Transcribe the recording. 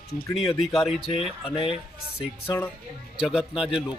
ચૂંટણી અધિકારી છે અને શિક્ષણ જગતના જે લોકો.